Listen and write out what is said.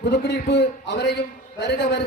புதுக்குடியிருப்பு அவரையும் வருக வருக.